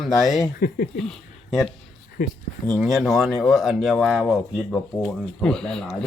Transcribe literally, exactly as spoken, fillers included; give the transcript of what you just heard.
ใด เฮ็ด หิงเฮ็ดหอนี่โอ้อันเดียวว่าเว้าผิดบ่ปู่โทษหลายๆ